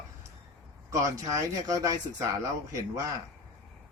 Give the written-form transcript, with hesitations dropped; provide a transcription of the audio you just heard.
ก่อนใช้เนี่ยก็ได้ศึกษาแล้วเห็นว่า